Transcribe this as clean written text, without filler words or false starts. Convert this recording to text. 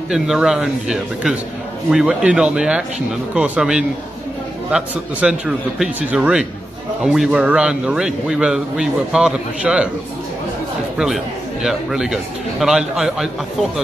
In the round here because we were in on the action, and of course, I mean, that's at the centre of the piece is a ring, and we were around the ring. We were part of the show. It's brilliant. Yeah, really good. And I thought that.